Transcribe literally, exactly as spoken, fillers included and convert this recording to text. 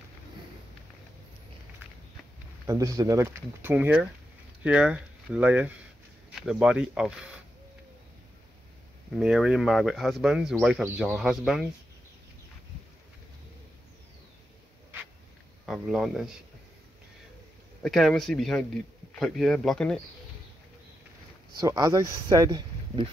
And this is another tomb here. Here lieth the body of Mary Margaret Husbands, wife of John Husbands of London. I can't even see behind the pipe here blocking it. So as I said before,